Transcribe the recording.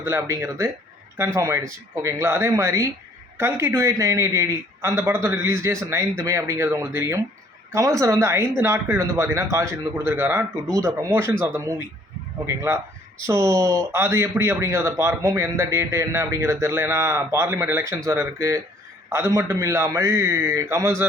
அப்படிங்கிறது கன்ஃபார்ம் ஆகிடுச்சு, ஓகேங்களா? அதே மாதிரி கல்கி 2898 AD அந்த படத்தோட release dates 9th மே அப்படிங்கிறது உங்களுக்கு தெரியும். கமல் சார் வந்து 5 நாட்கள் வந்து பார்த்தீங்கன்னா கால் ஷீட் வந்து கொடுத்துருக்காராம் to do the promotions of the movie, ஓகேங்களா? ஸோ அது எப்படி அப்படிங்கிறத பார்ப்போம். எந்த டேட்டு என்ன அப்படிங்கிறது தெரியல. ஏன்னா பார்லிமெண்ட் எலெக்ஷன்ஸ் வேறு இருக்குது. அது மட்டும் இல்லாமல் கமல் சார்.